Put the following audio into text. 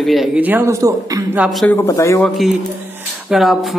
जाएगी। जी हाँ दोस्तों, आप सभी को पता ही होगा कि अगर आप